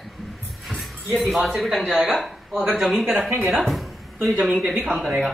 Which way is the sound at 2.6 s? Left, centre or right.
Centre.